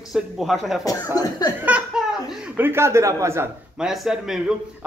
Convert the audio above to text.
Que ser de borracha reforçada. Brincadeira, rapaziada. Mas é sério mesmo, viu?